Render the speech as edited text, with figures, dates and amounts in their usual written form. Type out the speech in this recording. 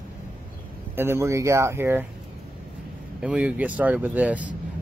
And then we're gonna get out here and we're gonna get started with this.